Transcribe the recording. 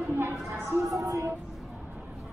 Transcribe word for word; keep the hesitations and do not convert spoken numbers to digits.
写真撮影。